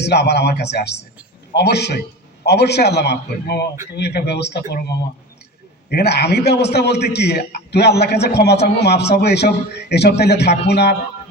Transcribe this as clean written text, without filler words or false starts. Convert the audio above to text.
আবার আমার কাছে আসছে। অবশ্যই অবশ্যই আল্লাহ মাফ করবে। মামা, তুমি একটা ব্যবস্থা করো মামা। এখানে আমি ব্যবস্থা বলতে কি, তুই আল্লাহর কাছে ক্ষমা চাবো, মাফ চাবো, এসব এসব তাইলে থাকবো না। আর।